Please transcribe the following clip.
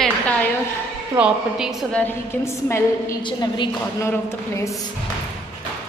Entire property so that he can smell each and every corner of the place.